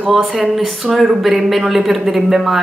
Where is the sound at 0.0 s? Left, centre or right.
Centre.